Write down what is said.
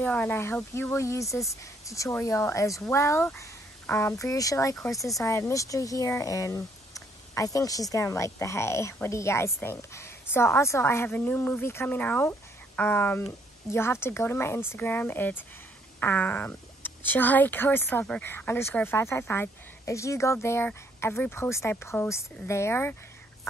And I hope you will use this tutorial as well for your Schleich horses. I have Mystery here, and I think she's gonna like the hay. What do you guys think? So also, I have a new movie coming out. You'll have to go to my Instagram. It's Schleich Horse Lover _555. If you go there, every post I post there,